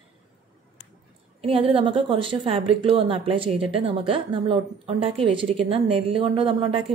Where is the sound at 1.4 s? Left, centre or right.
Right.